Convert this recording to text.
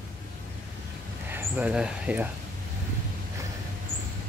But yeah.